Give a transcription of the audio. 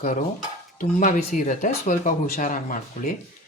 ತುಂಬ ಬಿಸಿ ಇರುತ್ತೆ, ಸ್ವಲ್ಪ ಹುಷಾರಾಗಿ ಮಾಡ್ಕೊಳ್ಳಿ.